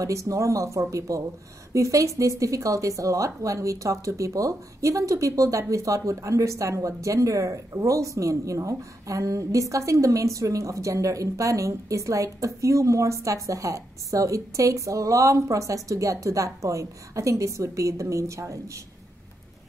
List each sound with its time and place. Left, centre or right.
0.0 s speech: right